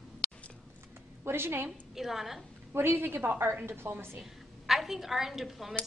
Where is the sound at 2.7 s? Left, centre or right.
Right.